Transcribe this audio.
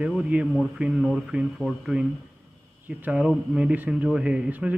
और ये morphine, नॉर्फिन, Fortwin, ये चारों मेडिसिन जो है इसमें से।